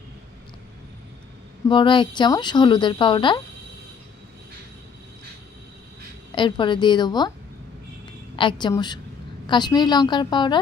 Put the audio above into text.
বড় এক চামচ হলুদের পাউডার। এরপরে দিয়ে দেবো 1 চামচ কাশ্মীরি লঙ্কার পাউডার।